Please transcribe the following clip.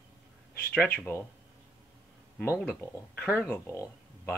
Stretchable, moldable, curvable,